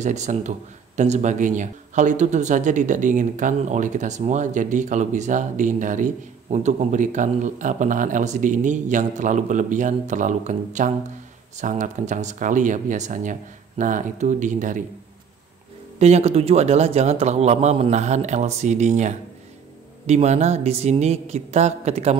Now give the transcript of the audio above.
Disentuh dan sebagainya. Hal itu tentu saja tidak diinginkan oleh kita semua, jadi kalau bisa dihindari untuk memberikan penahan LCD ini yang terlalu berlebihan, terlalu kencang, sangat kencang sekali ya biasanya. Nah, itu dihindari. Dan yang ketujuh adalah jangan terlalu lama menahan LCD-nya. Dimana di sini kita ketika